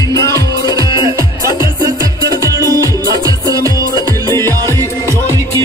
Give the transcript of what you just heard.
ना और रे। काटे से चक्कर जानू नाचे से मोर दिल्ली आली छोरी की।